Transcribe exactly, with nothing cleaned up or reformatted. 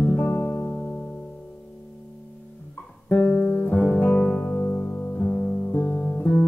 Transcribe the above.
(no speech)